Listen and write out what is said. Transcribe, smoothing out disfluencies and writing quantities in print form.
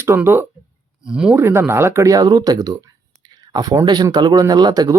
ಒಂದು 3ರಿಂದ 4 ಅಡಿ ಆದರೂ ತೆಗೆದು ಆ ಫೌಂಡೇಶನ್ ಕಲ್ಲುಗಳನ್ನೆಲ್ಲ ತೆಗೆದು.